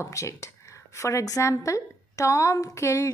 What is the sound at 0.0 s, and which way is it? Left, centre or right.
Speech, left.